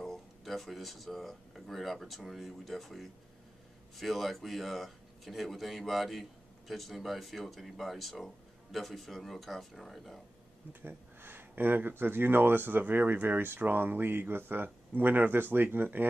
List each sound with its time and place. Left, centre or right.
0.0 s speech: centre
10.7 s speech: right